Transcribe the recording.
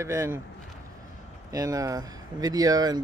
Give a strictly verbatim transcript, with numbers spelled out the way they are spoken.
In, in uh, video and.